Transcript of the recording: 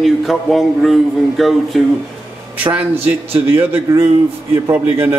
You cut one groove and go to transit to the other groove, you're probably going